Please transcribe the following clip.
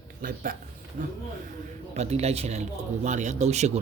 လိုက်ပတ်နော်။ပတ်တီးလိုက်ချင်တဲ့အကိုမတွေက38ကို။